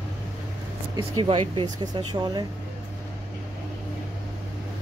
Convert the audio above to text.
इसकी white base के साथ शॉल है।